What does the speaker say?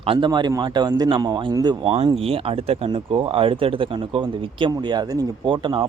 அந்த மாதிரி மாட்டை வந்து நம்ம வந்து வாங்கி அடுத்த கன்றுக்கோ அடுத்தடுத்த கன்றுக்கோ வந்து விற்க முடியாது. நீங்கள் போட்ட